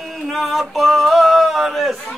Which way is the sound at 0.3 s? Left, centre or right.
Centre.